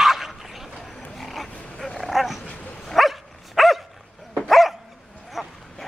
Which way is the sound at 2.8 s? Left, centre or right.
Centre.